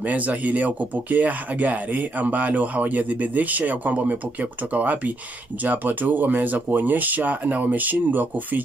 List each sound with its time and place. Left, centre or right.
0.0 s speech: right